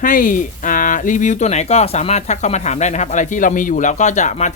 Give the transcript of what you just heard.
ให้รีวิวตัวไหนก็สามารถทักเข้ามาถามได้นะครับ อะไรที่เรามีอยู่แล้วก็จะมา